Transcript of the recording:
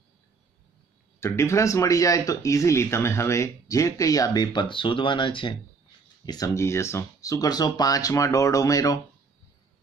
તો ડિફરન્સ મળી જાય તો ઇઝીલી તમે હવે જે કંઈ આ બે પદ શોધવાના છે એ સમજી જશો. શું કરશો? પાંચમાં દોઢ ઉમેરો.